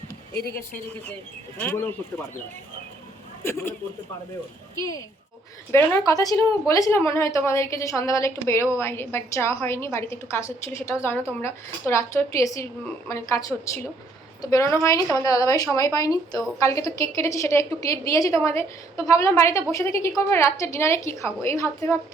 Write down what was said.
এদিকে সেদিকে। জীবনেও করতে পারবে না, জীবনে করতে পারবেও না। কে? বেরোনোর কথা ছিল, বলেছিলাম মনে হয় তোমাদেরকে যে সন্ধ্যাবেলা একটু বেরোবো বাইরে, বাট যাওয়া হয়নি। বাড়িতে একটু কাজ হচ্ছিলো, সেটাও জানো তোমরা। তো রাত্রেও একটু এসির মানে কাজ হচ্ছিলো, তো বেরোনো হয়নি, তোমাদের দাদাভাই সময় পায়নি। তো কালকে তো কেক কেটেছি, সেটা একটু ক্লিপ দিয়েছি তোমাদের। তো ভাবলাম বাড়িতে বসে থেকে কী করবো, রাত্রে ডিনারে কী খাবো, এই ভাবতে ভাবতে।